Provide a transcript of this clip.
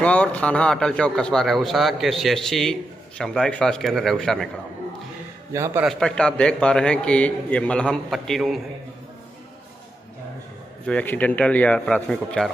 और थाना अटल चौक कस्बा रेउसा के CHC सामुदायिक स्वास्थ्य केंद्र रेउसा में खड़ा हूँ। यहाँ पर स्पष्ट आप देख पा रहे हैं कि ये मलहम पट्टी रूम है जो एक्सीडेंटल या प्राथमिक उपचार।